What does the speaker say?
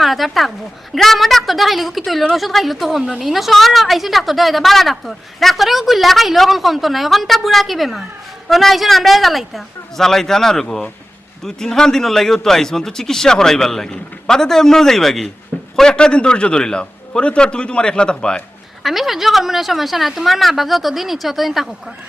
আজার থাকবো। গ্রামো ডাক্তার দেখাইলে কিতা অইলো, ওষুধ খাইলে তো কমলো নি। ইনো শহর আইছইন ডাক্তার দেখাইতা, বালা ডাক্তার। ডাক্তারে গুল্লা খাইলে অখন কমতো নায়, অখন তা বুড়া কি বেমার? অনো আইছইন আমরারে জ্বালাইতা। জ্বালাইতা না রে গো, দুই তিনখান দিনর লাগিও তো আইছইন, তো চিকিৎসা করাইবার লাগি। বাদে তো এমনেও যাইবাগি। কয়েকটা দিন ধৈর্য ধরিলাও, পরে তো আর তুমি তুমার একলা থাকবায়। আমি সহ্য করমু না, সমস্যা নাই। তুমার মা বাপ যতদিন ইচ্ছা অতদিন থাকুক।